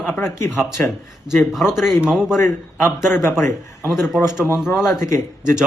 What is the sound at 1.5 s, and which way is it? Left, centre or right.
A man's voice, centre.